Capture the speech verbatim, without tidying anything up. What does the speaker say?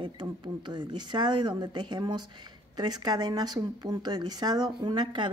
Un punto deslizado, y donde tejemos tres cadenas, un punto deslizado, una cadena.